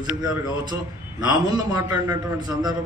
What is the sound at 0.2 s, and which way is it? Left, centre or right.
A man's voice, centre.